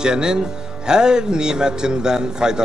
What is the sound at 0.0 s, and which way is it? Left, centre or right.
Speech, centre.